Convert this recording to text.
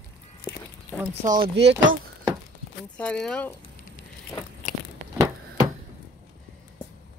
One solid vehicle, inside and out.